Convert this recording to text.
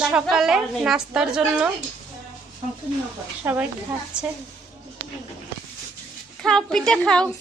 সকালে নাস্তার জন্য সবাই খাচ্ছে। খাও পিঠা খাও।